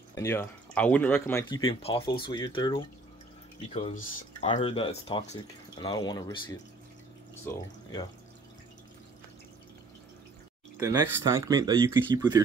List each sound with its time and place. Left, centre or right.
0.1 s speech: centre
7.5 s speech: centre
10.8 s speech: centre